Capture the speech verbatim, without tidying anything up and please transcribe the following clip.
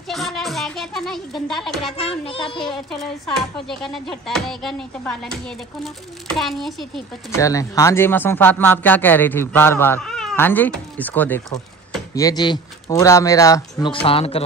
नीचे वाला रह गया था ना, ये गंदा लग रहा था, हमने कहा फिर चलो साफ हो जाएगा ना, झड़ता रहेगा, नहीं तो बालन ये देखो ना टहनियाँ सी थी पतली। चलें। हाँ जी मासूम फातिमा, आप क्या कह रही थी बार बार? हाँ जी, इसको देखो, ये जी पूरा मेरा नुकसान कर।